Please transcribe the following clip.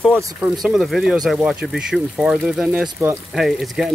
Thoughts from some of the videos I watch, you'd be shooting farther than this, but hey, it's getting